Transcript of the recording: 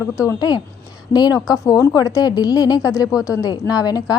అడుగుతూ ఉంటే, నేను ఒక్క ఫోన్ కొడితే ఢిల్లీనే కదిలిపోతుంది, నా వెనుక.